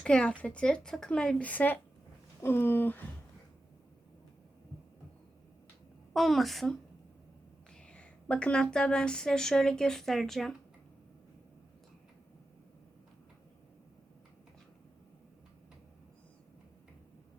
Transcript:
Kıyafeti, takım elbise olmasın. Bakın hatta ben size şöyle göstereceğim.